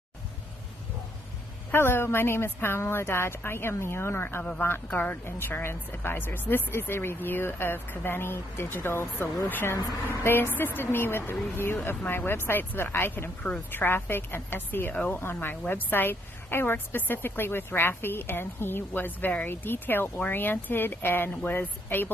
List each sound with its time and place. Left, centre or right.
1.7 s a woman's voice: left